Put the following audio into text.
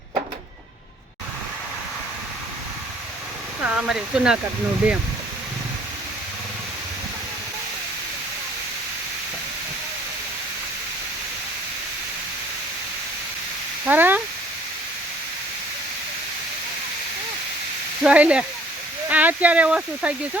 હા, અમારે જુનાગઢનું ડેમ. ખરા જોઈ લે, આ અત્યારે ઓછું થઈ ગયું છે.